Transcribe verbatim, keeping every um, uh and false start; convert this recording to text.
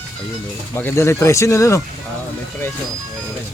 Ayun, oh. Maganda na yung presyo nila, no? Ah, may presyo. May presyo.